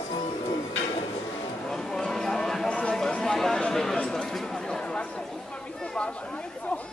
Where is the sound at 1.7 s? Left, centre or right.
Centre.